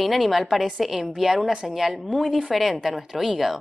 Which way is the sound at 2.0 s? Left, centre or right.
Centre.